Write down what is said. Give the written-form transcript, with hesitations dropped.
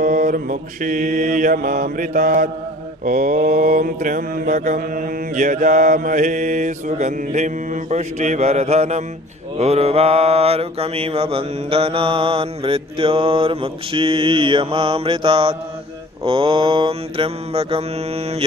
मृत्योर्मुक्षीयमामृतात्। ॐ त्र्यम्बकं यजामहे सुगन्धिं पुष्टिवर्धनम् उर्वारुकमिव बन्धनान् मृत्योर्मुक्षीयमामृतात्। ॐ त्र्यम्बकं।